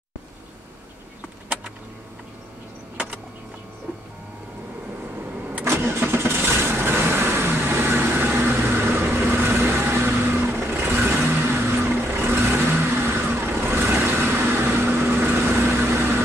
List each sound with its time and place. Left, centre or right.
5.5 s vehicle: right